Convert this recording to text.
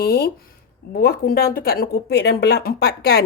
Buah kundang tu Kak Noh kopek dan belah empat kan.